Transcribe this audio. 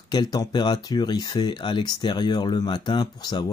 quelle température il fait à l'extérieur le matin pour savoir.